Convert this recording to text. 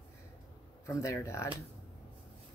From their dad.